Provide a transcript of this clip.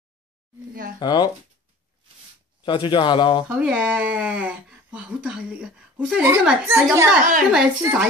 好，下去就好了。好嘢！哇，好大力啊，好犀利，因為係飲得，因為有絲帶。